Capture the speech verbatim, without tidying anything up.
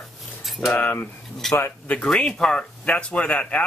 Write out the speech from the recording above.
Yeah. Um, but the green part, that's where that